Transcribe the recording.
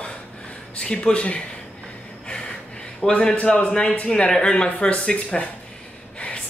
Just keep pushing. It wasn't until I was 19 that I earned my first six-pack. It's